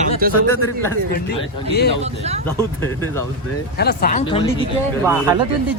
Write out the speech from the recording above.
सध्या तरी प्लॅन जाऊ दे, नाही जाऊ दे. त्याला सांग थंडी किती आहे, हालत होईल.